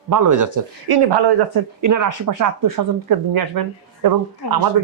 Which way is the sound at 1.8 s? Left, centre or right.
Right.